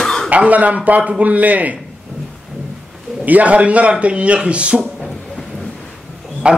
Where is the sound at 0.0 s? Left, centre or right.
Centre.